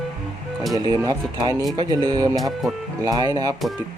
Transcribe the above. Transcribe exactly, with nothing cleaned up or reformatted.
ก็อย่าลืมนะครับสุดท้ายนี้ก็อย่าลืมนะครับ กดไลค์นะครับ กดติด